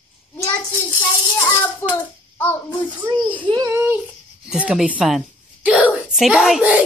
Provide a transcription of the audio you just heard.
We have to sign it up for 3. This is going to be fun. Say bye.